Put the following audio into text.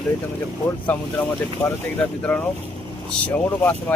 इथं म्हणजे खोल समुद्रामध्ये परत एकदा मित्रांनो शेवट मासेमारी.